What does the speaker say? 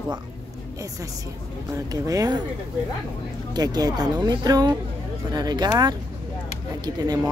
Agua. Es así, para que vean que aquí hay tonómetro para regar. Aquí tenemos